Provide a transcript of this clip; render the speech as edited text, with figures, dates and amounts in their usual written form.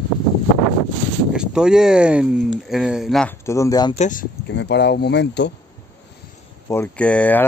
Estoy estoy donde antes, que me he parado un momento, porque ahora